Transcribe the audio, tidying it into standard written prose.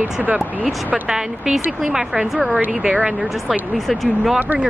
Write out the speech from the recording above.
To the beach, but then basically my friends were already there and they're just like, Lisa, do not bring your